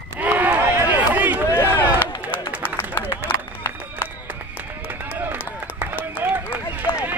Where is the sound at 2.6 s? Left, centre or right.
Left.